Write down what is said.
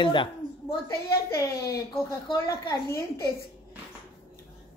Botellas de Coca-Cola calientes.